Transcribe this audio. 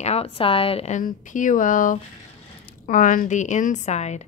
Outside and PUL on the inside.